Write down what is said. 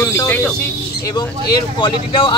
বেশি এবং এর কোয়ালিটিটাও।